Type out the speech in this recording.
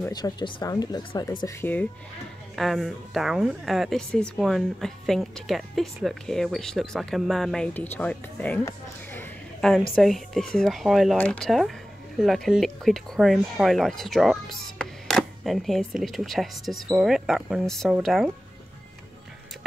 Which I've just found. It looks like there's a few down. This is one, I think, to get this look here, which looks like a mermaidy type thing. So this is a highlighter, like a liquid chrome highlighter drops, and here's the little testers for it. That one's sold out.